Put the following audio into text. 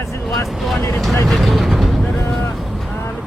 Message वाचतो आणि reply देतो. तर.